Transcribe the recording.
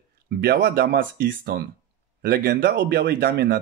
Biała Dama z Easton. Legenda o Białej Damie na